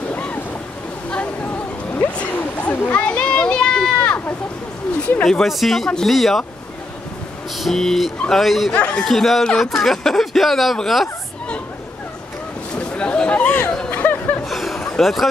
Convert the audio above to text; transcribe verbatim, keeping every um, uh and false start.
Allez Lia. Et voici Lia qui arrive, qui nage très bien la brasse. La